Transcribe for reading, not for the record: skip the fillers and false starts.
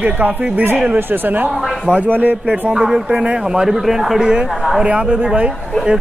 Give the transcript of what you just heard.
काफ़ी busy railway station है। बाजू वाले प्लेटफॉर्म पे भी एक ट्रेन है, हमारी भी ट्रेन खड़ी है और यहाँ पे भी भाई एक।